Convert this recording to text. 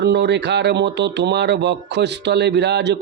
রেখার মতো তোমার বক্ষস্থলে বিরাজ।